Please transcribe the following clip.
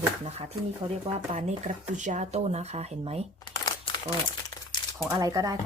นะคะ ที่นี่เขาเรียกว่า pane grattugiato นะคะ เห็นไหม ก็ ของอะไรก็ได้